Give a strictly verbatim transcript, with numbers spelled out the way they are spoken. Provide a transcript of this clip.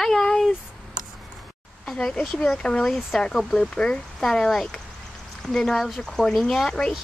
Hi guys! I feel like there should be like a really hysterical blooper that I like didn't know I was recording yet right here.